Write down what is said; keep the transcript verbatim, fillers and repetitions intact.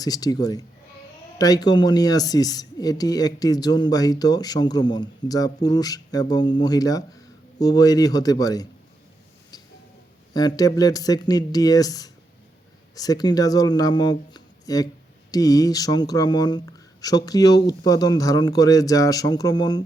সৃষ্টি করে। ট্রাইকোমোনিয়াসিস, এটি একটি যৌনবাহিত সংক্রমণ যা পুরুষ এবং মহিলা উভয়েরই হতে পারে। ট্যাবলেট সেকনিড ডিএস সেকনিডাজল নামক একটি সংক্রমণ সক্রিয় উৎপাদন ধারণ করে যা সংক্রমণ।